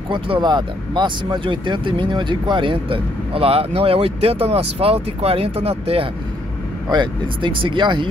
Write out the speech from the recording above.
Controlada, máxima de 80 e mínima de 40. Olha lá, não, é 80 no asfalto e 40 na terra. Olha, eles têm que seguir a risca.